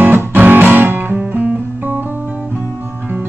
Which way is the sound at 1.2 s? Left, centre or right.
Right.